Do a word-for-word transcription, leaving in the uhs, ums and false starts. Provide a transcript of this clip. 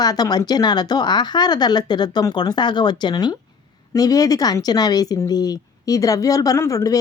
అంచనాలతో ఆహార ధరల స్థిరత్వం కొనసాగవచ్చని నివేదిక అంచనా వేసింది. ఈ ద్రవ్యోల్బణం రెండు.